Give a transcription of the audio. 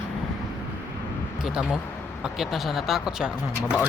Kita mo? Akyat na siya, natakot siya. Baba.